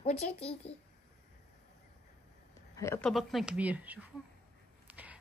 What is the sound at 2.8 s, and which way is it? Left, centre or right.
Speech, centre.